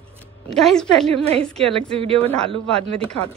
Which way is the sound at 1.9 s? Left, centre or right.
Right.